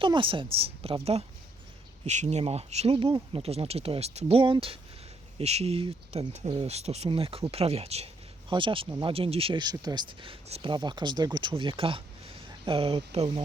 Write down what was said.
To ma sens, prawda? Jeśli nie ma ślubu, no to znaczy to jest błąd, jeśli ten stosunek uprawiacie. Chociaż no, na dzień dzisiejszy to jest sprawa każdego człowieka.